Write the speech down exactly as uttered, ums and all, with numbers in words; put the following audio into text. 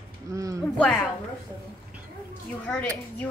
Mm. Wow. You heard it. You.